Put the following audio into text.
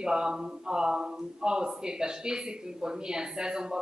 Ahhoz képest készítünk, hogy milyen szezonban.